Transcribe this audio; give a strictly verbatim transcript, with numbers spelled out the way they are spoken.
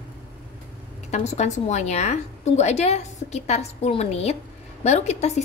Kita masukkan semuanya, tunggu aja sekitar sepuluh menit, baru kita sisihkan.